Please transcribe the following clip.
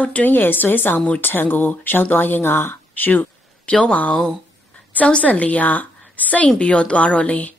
တွင်းရဲ့ဆွဲဆောင်မှုထံကိုရောက်သွားရင်ကယူပြောပါဦး။ကျောက်စက်လေးကစိမ့်ပြီးတော့သွားတော့လေ။